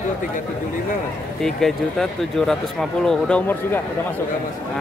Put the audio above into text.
375, Mas. 3.750.000. Udah umur juga, udah masuk ya?